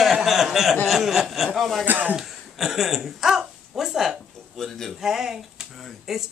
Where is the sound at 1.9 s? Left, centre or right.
Right.